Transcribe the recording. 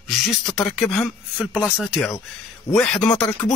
Juste تركبهم في البلاصة تاعو، واحد ما تركبو.